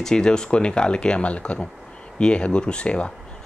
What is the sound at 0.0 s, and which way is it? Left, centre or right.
Speech, centre.